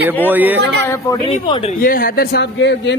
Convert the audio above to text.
ये वो ये हैदर साहब के।